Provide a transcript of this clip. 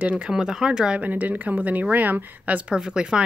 Didn't come with a hard drive and it didn't come with any RAM. That's perfectly fine.